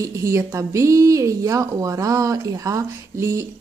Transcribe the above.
هي طبيعية ورائعة.